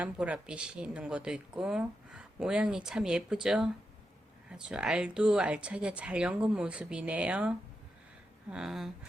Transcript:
보랏빛이 있는 것도 있고 모양이 참 예쁘죠? 아주 알도 알차게 잘 연근 모습이네요.